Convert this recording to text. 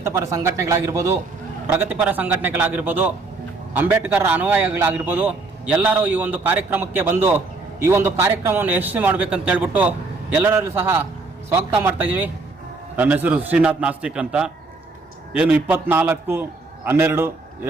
ಪರ ಸಂಘಟನೆಗಳಾಗಿರ್ಬೋದು, ಪ್ರಗತಿಪರ ಸಂಘಟನೆಗಳಾಗಿರ್ಬೋದು, ಅಂಬೇಡ್ಕರ್ ಅನುಯಾಯಿಗಳಾಗಿರ್ಬೋದು, ಎಲ್ಲರೂ ಈ ಒಂದು ಕಾರ್ಯಕ್ರಮಕ್ಕೆ ಬಂದು ಈ ಒಂದು ಕಾರ್ಯಕ್ರಮವನ್ನು ಯಶಸ್ವಿ ಮಾಡಬೇಕಂತ ಹೇಳ್ಬಿಟ್ಟು ಎಲ್ಲರಲ್ಲೂ ಸಹ ಸ್ವಾಗತ ಮಾಡ್ತಾ ಇದ್ದೀವಿ. ನನ್ನ ಹೆಸರು ಶ್ರೀನಾಥ್ ನಾಸ್ತಿಕ್ ಅಂತ. ಏನು 24/12.